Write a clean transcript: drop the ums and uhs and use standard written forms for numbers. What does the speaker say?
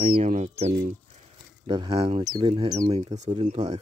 Anh em nào cần đặt hàng thì cứ liên hệ mình theo số điện thoại.